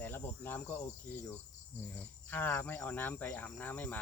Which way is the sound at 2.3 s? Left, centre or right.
Left.